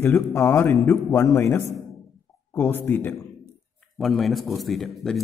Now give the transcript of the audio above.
R into 1 minus cos theta, 1 minus cos theta, that is.